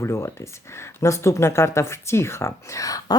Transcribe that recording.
Наступна карта — втіха.